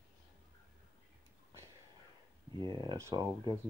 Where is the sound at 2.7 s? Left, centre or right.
Centre.